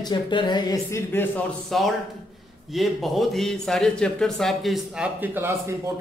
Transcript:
Chapter है acid base और salt. ये बहुत ही सारे चैप्टर्स आपके क्लास के इंपॉर्टेंट।